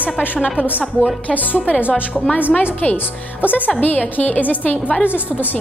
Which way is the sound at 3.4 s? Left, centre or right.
Left.